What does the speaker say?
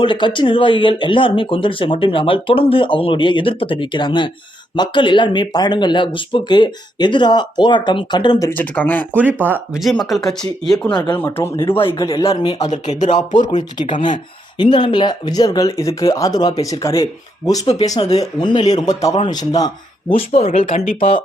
அவங்களுடைய கட்சி நிர்வாகிகள் எல்லாருமே கொந்தளிச்சது மட்டும் இல்லாமல் தொடர்ந்து அவங்களுடைய எதிர்ப்பு தெரிவிக்கிறாங்க. மக்கள் எல்லாருமே பல இடங்கள்ல குஷ்புக்கு எதிராக போராட்டம், கண்டனம் தெரிவிச்சிட்டு இருக்காங்க. குறிப்பா விஜய் மக்கள் கட்சி இயக்குநர்கள் மற்றும் நிர்வாகிகள் எல்லாருமே அதற்கு எதிராக போர்க்கொடி தூக்கியிருக்காங்க. இந்த நிலைமையில விஜய் அவர்கள் இதுக்கு ஆதரவாக பேசியிருக்காரு. குஷ்பு பேசினது உண்மையிலேயே ரொம்ப தவறான விஷயம் தான். குஷ்பு அவர்கள் கண்டிப்பா